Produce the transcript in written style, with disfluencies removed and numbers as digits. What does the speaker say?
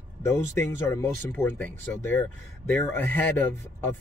Those things are the most important things. So they're ahead of